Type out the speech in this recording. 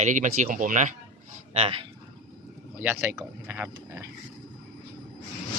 เลขที่บัญชีของผมนะ ขออนุญาตใส่ก่อนนะครับ